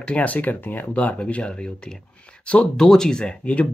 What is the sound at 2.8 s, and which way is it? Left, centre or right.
Speech, centre.